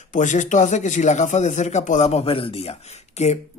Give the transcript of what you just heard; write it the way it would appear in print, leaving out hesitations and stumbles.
Pues esto hace que sin las gafas de cerca podamos ver el día, que